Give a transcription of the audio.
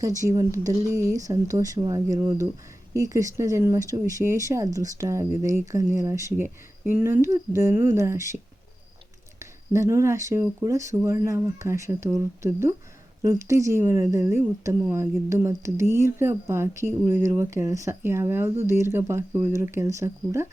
ಜೀವನದಲ್ಲಿ ಸಂತೋಷವಾಗಿರೋದು. ಈ ಕೃಷ್ಣ ಜನ್ಮಾಷ್ಟಮಿ ವಿಶೇಷ ಅದೃಷ್ಟ ಆಗಿದೆ ಈ ಕನ್ಯಾ ರಾಶಿಗೆ. ಇನ್ನೊಂದು ಧನುರಾಶಿ. ಧನುರಾಶಿಯು ಕೂಡ ಸುವರ್ಣಾವಕಾಶ ತೋರುತ್ತಿದ್ದು, ವೃತ್ತಿ ಜೀವನದಲ್ಲಿ ಉತ್ತಮವಾಗಿದ್ದು ಮತ್ತು ದೀರ್ಘ ಬಾಕಿ ಉಳಿದಿರುವ ಕೆಲಸ, ಯಾವ್ಯಾವುದು ದೀರ್ಘ ಬಾಕಿ ಉಳಿದಿರುವ ಕೆಲಸ ಕೂಡ.